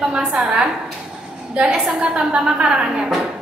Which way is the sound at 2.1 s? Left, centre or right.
Right.